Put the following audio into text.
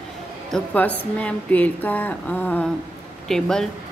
तो फर्स्ट में हम 12 का टेबल।